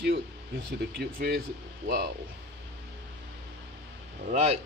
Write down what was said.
Cute. You can see the cute face. Wow. Alright.